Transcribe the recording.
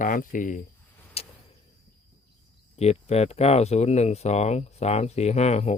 3 4 7 8 9 0 1 2 3 4 5 6.